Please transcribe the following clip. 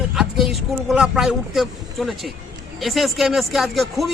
আজকে স্কুলগুলো প্রায় উঠতে চলেছে। এসএসকে এমএসকে আজকে খুবই।